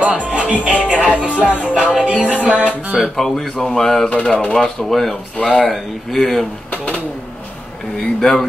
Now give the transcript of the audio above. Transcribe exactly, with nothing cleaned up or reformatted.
He acting hot and sliding down the easy mine. He said, police on my ass, I gotta watch the way I'm sliding, you feel me? Ooh. Yeah, he definitely.